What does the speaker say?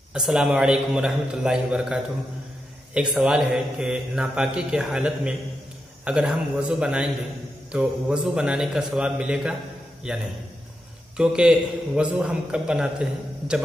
अस्सलामु अलैकुम वरहमतुल्लाहि वबरकातुहू। एक सवाल है कि नापाकी के हालत में अगर हम वज़ू बनाएंगे तो वज़ू बनाने का सवाब मिलेगा या नहीं? क्योंकि वज़ू हम कब बनाते हैं? जब।